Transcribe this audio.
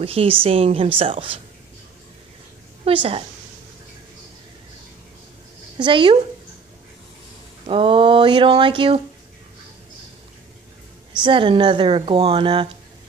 He's seeing himself. Who's that? Is that you? Oh, you don't like you? Is that another iguana?